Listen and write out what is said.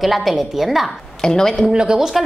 Que la teletienda. Lo que busca el